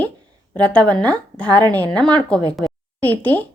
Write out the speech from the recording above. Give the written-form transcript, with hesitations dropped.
ವ್ರತವನ್ನು ಧಾರಣೆಯನ್ನು ಮಾಡ್ಕೋಬೇಕು. ಈ ರೀತಿ.